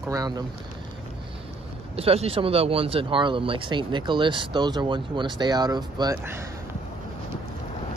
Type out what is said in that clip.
Around them. Especially some of the ones in Harlem, like St. Nicholas. Those are ones you want to stay out of, but.